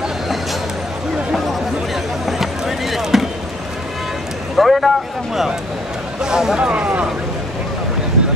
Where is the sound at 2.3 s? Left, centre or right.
Centre.